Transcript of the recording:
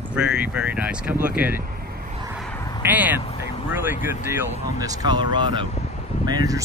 Very, very nice. Come look at it. And a really good deal on this Colorado. Manager.